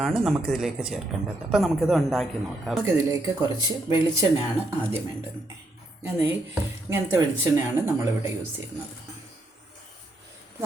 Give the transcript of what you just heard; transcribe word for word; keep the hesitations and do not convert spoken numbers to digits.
ആണ് നമുക്കിതിലേക്ക് ചേർക്കേണ്ടത്. അപ്പോൾ നമുക്കിത് ഉണ്ടാക്കി നോക്കാം. നമുക്കിതിലേക്ക് കുറച്ച് വെളിച്ചെണ്ണയാണ് ആദ്യം വേണ്ടത്. ഞാൻ ഈ ഇങ്ങനത്തെ വെളിച്ചെണ്ണയാണ് നമ്മളിവിടെ യൂസ് ചെയ്യുന്നത്.